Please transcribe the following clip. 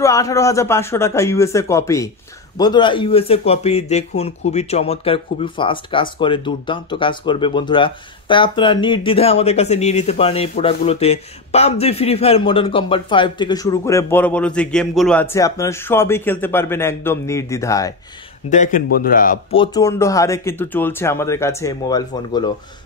18,500 টাকা USA copy. বন্ধুরা, USA copy দেখুন, খুবই চমৎকার, খুবই ফাস্ট কাজ করে, দুর্দান্ত কাজ করবে বন্ধুরা। তাই আপনারা নির্দ্বিধায় আমাদের কাছে নিয়ে নিতে পারেন এই প্রোডাক্টগুলোতে। PUBG, free fire, modern combat 5 থেকে শুরু করে বড় বড় যে গেমগুলো আছে আপনারা সবই খেলতে পারবেন একদম নির্দ্বিধায়। দেখেন বন্ধুরা, প্রচন্ড হারে কিন্তু চলছে আমাদের কাছে এই মোবাইল ফোনগুলো।